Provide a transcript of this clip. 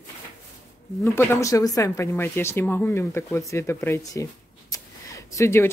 Ну, потому что вы сами понимаете, я ж не могу мимо такого цвета пройти. Все, девочки.